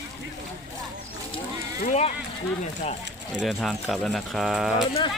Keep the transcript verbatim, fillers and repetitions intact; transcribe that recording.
เดินทางกลับแล้วนะครับ